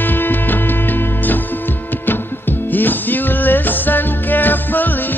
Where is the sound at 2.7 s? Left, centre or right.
Left.